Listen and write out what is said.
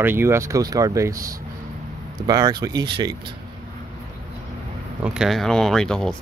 A U.S. Coast Guard base. The barracks were E-shaped. Okay, I don't want to read the whole thing.